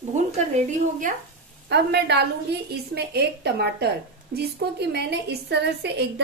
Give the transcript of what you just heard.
भून कर रेडी हो गया। अब मैं डालूंगी इसमें एक टमाटर, जिसको कि मैंने इस तरह से एकदम।